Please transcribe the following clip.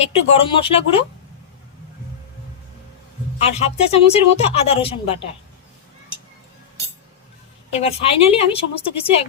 একটু গরম মশলা গুঁড়ো আর হাফ চা চামচের মতো আদা রসুন বাটা। এবার ফাইনালি আমি সমস্ত কিছু।